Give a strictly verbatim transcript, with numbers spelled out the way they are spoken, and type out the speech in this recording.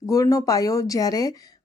ગોળનો પાયો જ્યારે